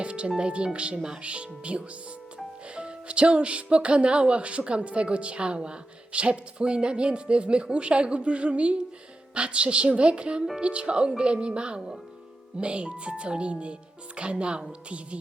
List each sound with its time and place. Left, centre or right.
0.0 s music: right
0.3 s speech: right
0.9 s speech: right
1.2 s speech: right